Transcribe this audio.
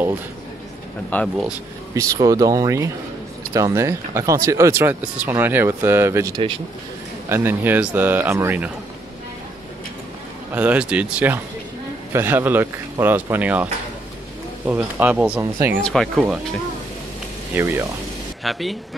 And eyeballs. Bistro d'Henri is down there. I can't see it. Oh, it's right. It's this one right here with the vegetation. And then here's the Amorino. Oh, those dudes, yeah. But have a look what I was pointing out. All the eyeballs on the thing. It's quite cool, actually. Here we are. Happy?